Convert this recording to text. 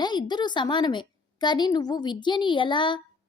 ఇద్దరూ సమానమే. కానీ నువ్వు విద్యని ఎలా?